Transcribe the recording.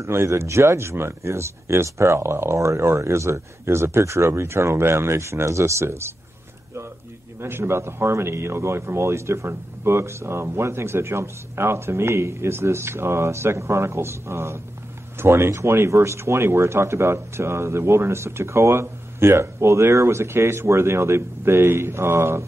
The judgment is parallel, or is a picture of eternal damnation as this is. You mentioned about the harmony, going from all these different books. One of the things that jumps out to me is this Second Chronicles 20, verse 20, where it talked about the wilderness of Tekoa. Yeah. Well, there was a case where they